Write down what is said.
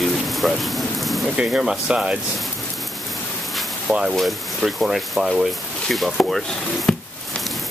Crushed. Okay, here are my sides. Plywood, 3/4 inch plywood, 2x4s.